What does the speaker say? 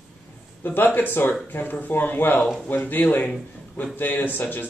The bucket sort can perform well when dealing with data such as